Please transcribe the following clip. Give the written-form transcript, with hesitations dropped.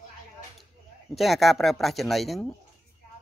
អញ្ចឹងអាការប្រើប្រាស់ចំណីហ្នឹង។